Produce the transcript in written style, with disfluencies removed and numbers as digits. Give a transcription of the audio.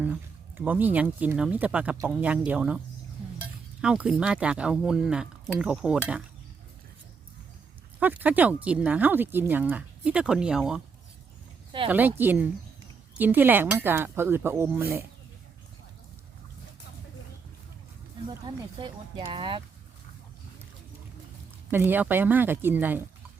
บ่มีหยังกินเนาะมีแต่ปลากระป๋องอย่างเดียวเนาะ เฮาขึ้นมาจากเอาหุ่นน่ะ หุ่นข้าวโพดน่ะ เขาเจ้ากินน่ะเฮาสิกินหยังอ่ะมีแต่ข้าวเหนียวอะ ก็เลยกิน กินที่แรกมันก็ผะอืดผะอมมันแหละ มันบ่ทันได้เคยอดอยาก บัดนี้เอาไปเอามาก็กินได้